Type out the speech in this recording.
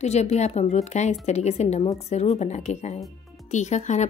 तो जब भी आप अमरूद खाएं इस तरीके से नमक ज़रूर बना के खाएं। तीखा खाना।